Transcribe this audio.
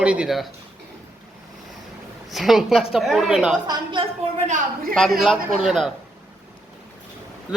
পরিয়ে দিলা। সানগ্লাসটা পড়বে না। সানগ্লাস পরবে না, বুঝে। সানগ্লাস পড়বে না।